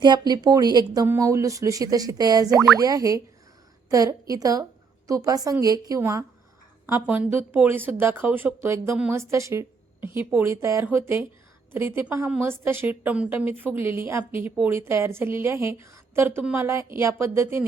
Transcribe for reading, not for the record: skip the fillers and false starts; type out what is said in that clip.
ते आपली पोळी एकदम मऊ लुसलुशीत अशी तयार झालेली आहे. तर इथं तुपासंगे किंवा आपण दूध पोळीसुद्धा खाऊ शकतो. एकदम मस्त अशी ही पोळी तयार होते. तर इथे पहा, मस्त अशी टमटमीत फुगलेली आपली ही पोळी तयार झालेली आहे. तर तुम्हाला या पद्धतीने.